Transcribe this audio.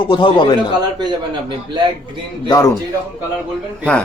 কোথাও পাবেন না। কালার পেয়ে যাবেন আপনি, ব্ল্যাক, গ্রিন, দারুণ। যেরকম কালার বলবেন পেয়ে।